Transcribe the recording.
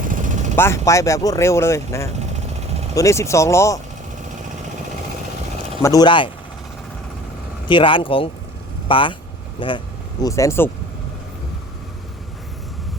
ไปแบบรวดเร็วเลยนะฮะ ตัวนี้ 12 ล้อ มาดูได้ ที่ร้านของ ป๋านะฮะอู่แสนสุข